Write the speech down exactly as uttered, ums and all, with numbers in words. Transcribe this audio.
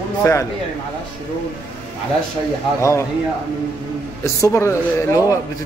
فعلا. يعني ما عليهاش لون، ما عليهاش اي حاجة. آه. يعني هي من من السوبر اللي هو.